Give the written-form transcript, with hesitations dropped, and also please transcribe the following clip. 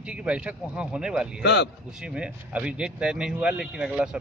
की बैठक वहाँ होने वाली है। कब? उसी में अभी डेट तय नहीं हुआ, लेकिन अगला।